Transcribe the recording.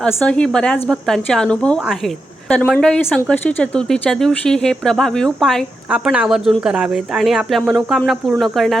असंही बऱ्याच भक्तांचे अनुभव आहेत. तर मंडळी, संकष्टी चतुर्थीच्या दिवशी हे प्रभावी उपाय आपण आवर्जून करावेत आणि आपल्या मनोकामना पूर्ण करण्यास.